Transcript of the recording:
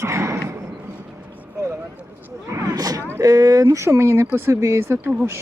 Ну що мені не по собі, із-за того,